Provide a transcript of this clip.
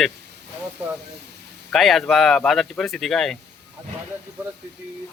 नमस्कार. काय आज बाजारची परिस्थिती काय आहे? आज बाजारची परिस्थिती.